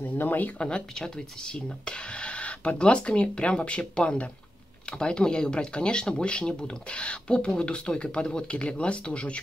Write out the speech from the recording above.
На моих она отпечатывается сильно. Под глазками прям вообще панда. Поэтому я ее брать, конечно, больше не буду. По поводу стойкой подводки для глаз тоже очень